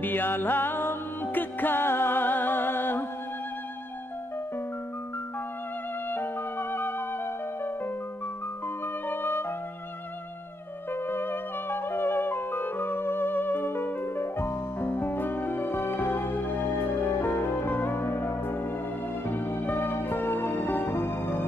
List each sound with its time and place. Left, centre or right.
0.0 s music: left
6.0 s music: left
8.8 s music: left
10.9 s music: left